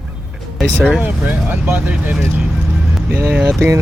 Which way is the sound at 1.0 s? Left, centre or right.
Right.